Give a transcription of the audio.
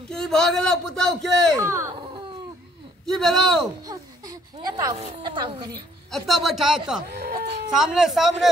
की भऽ गेलौ पुतहु के? की भेलौ? एता एता कनी एता बैठा, एता सामने सामने।